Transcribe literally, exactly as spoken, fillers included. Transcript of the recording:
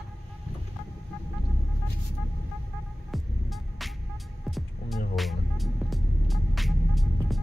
U mnie wolny.